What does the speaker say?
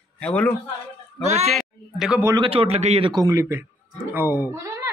है बोलू? ओ बच्चे देखो भोलू का चोट लग गई है, देखो उंगली पे। ओ।